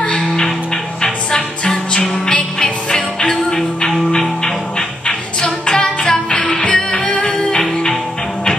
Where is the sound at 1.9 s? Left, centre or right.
Left.